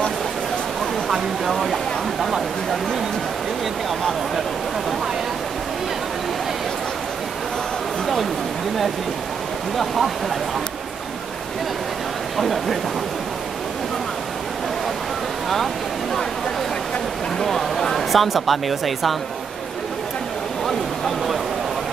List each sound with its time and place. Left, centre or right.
1.5 s speech: centre
9.8 s speech: centre
12.4 s speech: centre
17.4 s speech: centre
20.6 s a sound: centre